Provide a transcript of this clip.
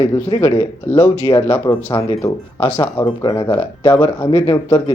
दुसरीकडे लव जिहादला प्रोत्साहन देतो, असा आरोप करण्यात आला. त्यावर आमिरने उत्तर दिले.